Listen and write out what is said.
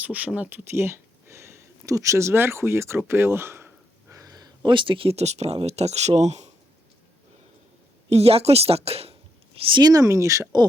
Сушена тут є. Тут ще зверху є кропива. Ось такі то справи. Так що якось так. Сіна мені ще. О,